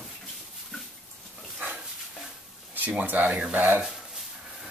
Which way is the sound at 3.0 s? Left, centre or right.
Right.